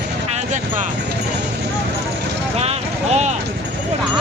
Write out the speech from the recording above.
দেখবা।